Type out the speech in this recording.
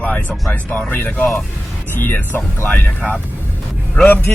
กลส่องไกลสตอรี่แล้วก็ทีเด็ดส่องไกลนะครับ เริ่มที่